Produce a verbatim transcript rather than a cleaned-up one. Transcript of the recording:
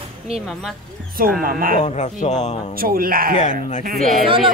Mi mamá. Su mamá. Con razón. Chulada. Tiene una chulada. Sí.